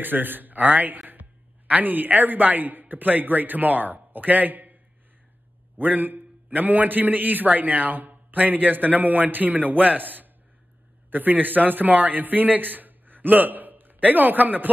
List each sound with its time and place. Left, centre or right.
0.0 s a man's voice: right
5.8 s a man's voice: right